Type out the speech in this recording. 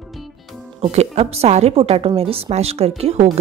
Okay, अब सारे potato मेरे स्मैश करके हो गए।